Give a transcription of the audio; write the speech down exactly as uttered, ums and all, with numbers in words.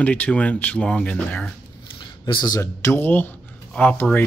seventy-two inch long in there. This is a dual operated.